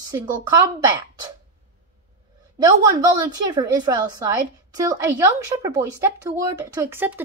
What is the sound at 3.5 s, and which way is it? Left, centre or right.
A woman's voice, centre.